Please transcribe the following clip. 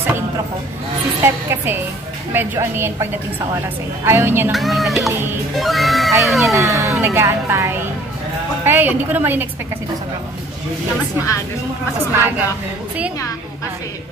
Sa intro ko, si Steph kasi, medyo ano yan pagdating sa oras eh. Ayaw niya nang may nalilate, ayaw niya nang nag-aantay. Kaya yun, hindi ko naman in-expect kasi na sobrang Na mas maaga. Mas maaga. So yun nga ako kasi.